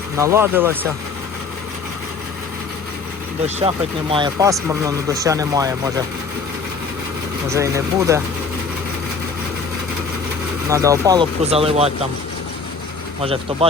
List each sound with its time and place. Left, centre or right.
0.2 s speech: centre
3.4 s speech: centre
7.5 s speech: centre
10.7 s speech: centre
13.2 s speech: centre